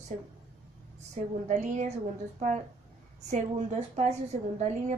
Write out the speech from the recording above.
Segunda línea, segundo espacio, segunda línea.